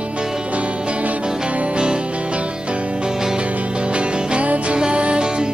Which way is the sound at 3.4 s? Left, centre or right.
Right.